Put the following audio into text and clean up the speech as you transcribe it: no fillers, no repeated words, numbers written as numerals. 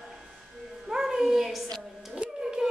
Morning. You're so adorable.